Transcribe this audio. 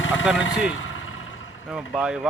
అక్కడ నుంచి మేము.